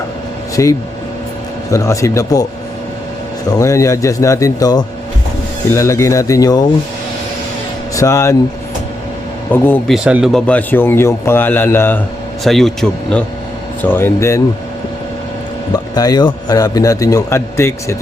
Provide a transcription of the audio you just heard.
Save. So, nakasave na po. So, ngayon, i-adjust natin to. Ilalagay natin yung saan mag-uumpisang lumabas yung pangalan na sa YouTube, no? So, and then, back tayo. Hanapin natin yung add text. Ito.